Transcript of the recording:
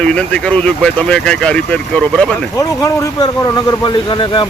વિનંતી કરું છું કે ભાઈ, તમે કંઈક આ રિપેર કરો, બરાબર ને? થોડું ઘણું રિપેર કરો નગરપાલિકાને કે આમ.